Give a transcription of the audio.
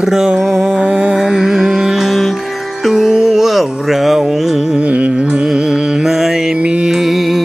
รม ตัวเรา ไม่มี